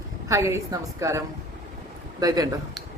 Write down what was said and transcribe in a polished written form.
Hi guys, നമസ്കാരം. ഇതായിട്ടുണ്ടോ?